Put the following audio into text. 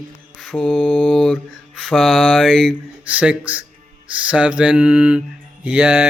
4, 5, 6, 7, 8.